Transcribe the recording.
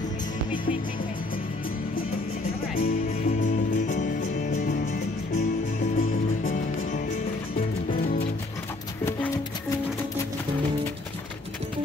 Wait, wait, wait, wait, wait. Okay, all right.